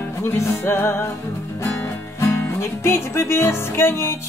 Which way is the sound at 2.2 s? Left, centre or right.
Left.